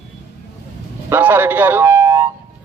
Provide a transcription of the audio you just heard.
నర్సారెడ్డి గారు.